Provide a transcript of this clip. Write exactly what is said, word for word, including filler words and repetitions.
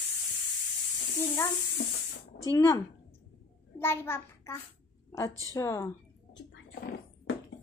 Chingam. Chingam. Lollipop का। अच्छा।